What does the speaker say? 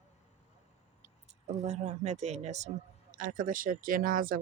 Allah rahmet eylesin. Arkadaşlar cenaze.